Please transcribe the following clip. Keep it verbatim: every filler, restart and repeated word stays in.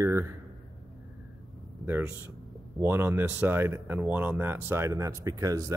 Here, there's one on this side and one on that side, and that's because